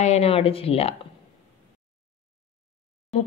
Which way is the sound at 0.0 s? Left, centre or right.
Left.